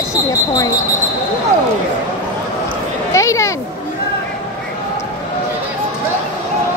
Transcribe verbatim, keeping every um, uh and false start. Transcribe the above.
Should be a point. Aiden!